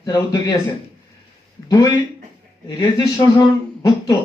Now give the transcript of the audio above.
যারা উদ্যোগ নিয়েছেন। 2, রেজিস্ট্রেশনভুক্ত।